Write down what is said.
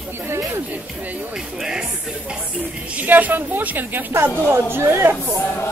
Digason bosket. Adon djeu.